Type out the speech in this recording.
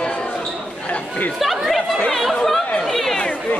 Stop kissing me! What's wrong with you?